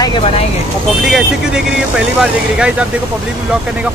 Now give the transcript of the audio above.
बनाएंगे। और पब्लिक ऐसे क्यों देख रही है, पहली बार देख रही है। गाइस आप देखो पब्लिक भी ब्लॉग करने का।